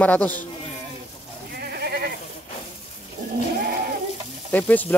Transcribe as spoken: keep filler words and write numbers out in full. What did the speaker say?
Ratus. T B sembilan.